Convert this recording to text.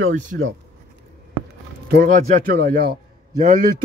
Ici, là. Dans le radiateur, là, il y a un laiton.